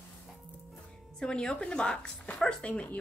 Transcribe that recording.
So when you open the box, the first thing that you